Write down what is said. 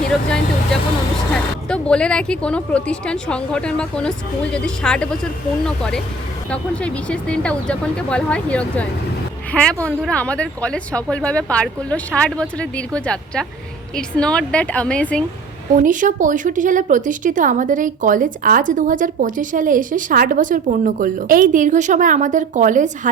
হীরক জয়ন্তী উদযাপন অনুষ্ঠান। তো বলে রাখি, কোনো প্রতিষ্ঠান, সংগঠন বা কোনো স্কুল যদি 60 বছর পূর্ণ করে, তখন সেই বিশেষ দিনটা উদযাপনকে বলা হয় হীরক জয়ন্তী। হ্যাঁ বন্ধুরা, আমাদের কলেজ সফলভাবে পার করলো 60 বছরের দীর্ঘ যাত্রা। It's not that amazing? 1965 সালে প্রতিষ্ঠিত আমাদের এই কলেজ আজ 2025 সালে এসে 60 বছর পূর্ণ করলো। এই দীর্ঘ সময় আমাদের কলেজ।